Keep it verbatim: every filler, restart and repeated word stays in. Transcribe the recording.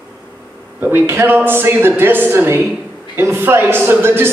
But we cannot see the destiny in face of the